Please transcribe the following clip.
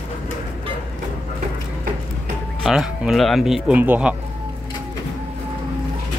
好了，我们的蓝皮文博号。